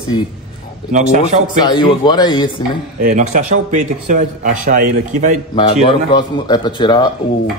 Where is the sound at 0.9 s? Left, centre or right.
Right.